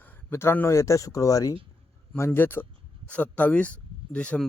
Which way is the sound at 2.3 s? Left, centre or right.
Left.